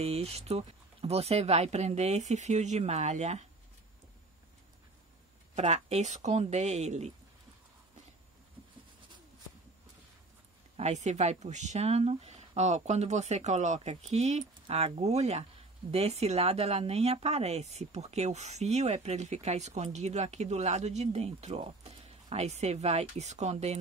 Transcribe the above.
Cesto. Você vai prender esse fio de malha pra esconder ele. Aí, você vai puxando, ó, quando você coloca aqui a agulha, desse lado ela nem aparece, porque o fio é pra ele ficar escondido aqui do lado de dentro, ó. Aí, você vai escondendo.